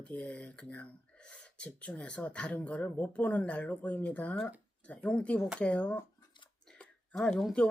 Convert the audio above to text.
어디에 그냥 집중해서 다른 거를 못 보는 날로 보입니다. 자, 용띠 볼게요. 아, 용띠.